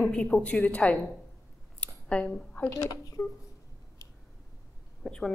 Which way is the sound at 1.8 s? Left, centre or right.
Left.